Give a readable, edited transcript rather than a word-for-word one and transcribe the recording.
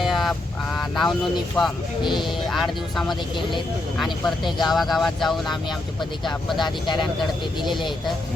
नावनोंदणी फॉर्म हे 8 दिवसामध्ये केले आणि प्रत्येक गावागावात जाऊन आम्ही आमचे पदाधिकाऱ्यांकडे ते दिलेले आहेत.